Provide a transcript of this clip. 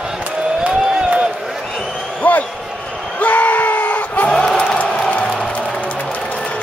Right.